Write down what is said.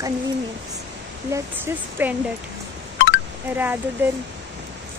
Convenience. Let's just spend it rather than.